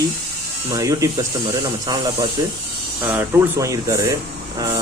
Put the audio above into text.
நம்ம YouTube customer நம்ம சேனலை பார்த்து டூல்ஸ் வாங்கியிருக்காரு.